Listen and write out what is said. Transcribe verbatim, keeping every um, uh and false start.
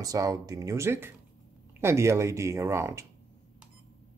Out the music and the L E D around.